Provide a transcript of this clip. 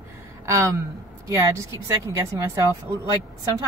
Yeah, I just keep second guessing myself. Like, sometimes.